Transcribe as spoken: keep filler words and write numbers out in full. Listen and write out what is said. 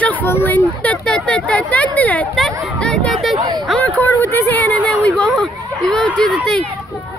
Shuffling. Da, da, da, da, da, da, da, da, da, da. I'm recording with this hand, and then we both we both do the thing.